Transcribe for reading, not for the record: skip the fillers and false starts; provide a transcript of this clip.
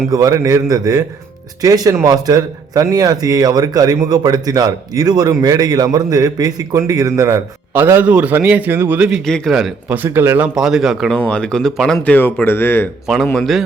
அங்கு வர நேர்ந்தது. ஸ்டேஷன் மாஸ்டர் சன்னியாசியை அவருக்கு அறிமுகப்படுத்தினார். இருவரும் மேடையில் அமர்ந்து பேசிக்கொண்டு இருந்தனர். அதாவது ஒரு சன்னியாசி வந்து உதவி கேட்குறாரு, பசுக்கள் எல்லாம் பாதுகாக்கணும், அதுக்கு வந்து பணம் தேவைப்படுது, பணம் வந்து